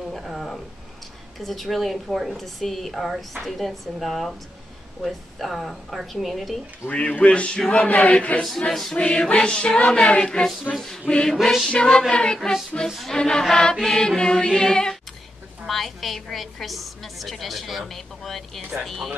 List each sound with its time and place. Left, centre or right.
0.1 s a sound: centre
1.4 s a woman's voice: centre
6.9 s male singing: left
8.4 s chant: centre
8.9 s male singing: left
9.8 s chant: centre
11.4 s a woman's voice: centre
11.7 s chant: centre
12.8 s chant: centre
15.6 s a woman's voice: centre